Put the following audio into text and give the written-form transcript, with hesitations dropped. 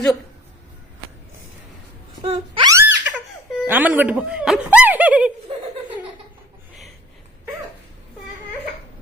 అమ్మని కొట్టుపో.